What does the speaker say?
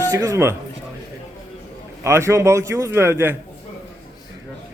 Açtınız mı? Akşam balık yiyorsunuz mu evde?